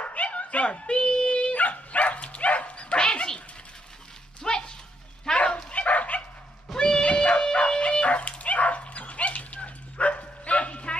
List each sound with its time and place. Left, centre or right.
0.0 s dog: left
4.4 s dog: centre
5.4 s dog: left
6.8 s dog: left